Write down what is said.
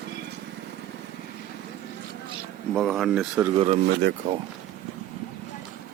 बघा हा निसर्गरम्य देखाव.